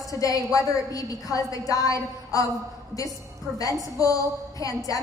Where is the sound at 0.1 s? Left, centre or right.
Left.